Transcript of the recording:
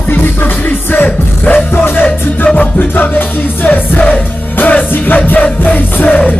Fini de glisser. Étonné, tu te demandes putain mais qui c'est? C'est S, Y, N, T, I, C.